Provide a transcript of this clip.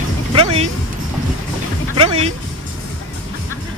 Promiň. Promiň.